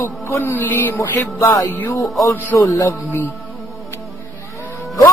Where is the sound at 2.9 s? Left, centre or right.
Left.